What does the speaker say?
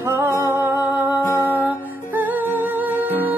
Heart.